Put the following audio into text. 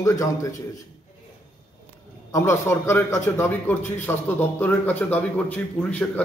জানতে চেয়েছি। আমরা সরকারের কাছে দাবি করছি, স্বাস্থ্য দপ্তরের কাছে দাবি করছি, পুলিশের কাছে।